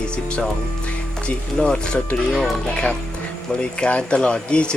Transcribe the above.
42 จิโรดสตูดิโอนะครับ บริการตลอด